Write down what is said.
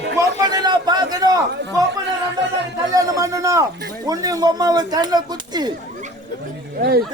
ஒப்பனை நான் பார்க்கணும், ஒப்பனை ரெண்டாவது கல்யாணம் பண்ணணும். உன்னை உங்க அம்மாவை கண்ணை குத்தி.